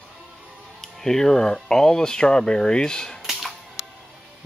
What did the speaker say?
Here are all the strawberries.